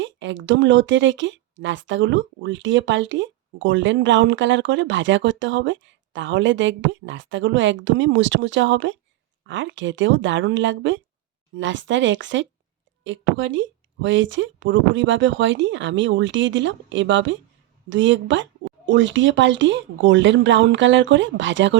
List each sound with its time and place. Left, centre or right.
0.0 s speech: right